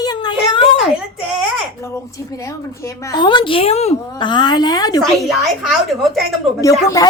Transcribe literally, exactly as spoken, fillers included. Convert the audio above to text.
ยังไง เค็มที่ไหนละเจ๊ เราลองชิมไปแล้วมันเค็มอ่ะ อ๋อมันเค็ม ตายแล้วเดี๋ยว ใส่ คุณ ร้ายเขาเดี๋ยวเขาแจ้งตำรวจมา เดี๋ยวคุณแพ